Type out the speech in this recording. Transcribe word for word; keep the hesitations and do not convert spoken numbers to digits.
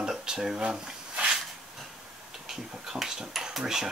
It to, um, to keep a constant pressure.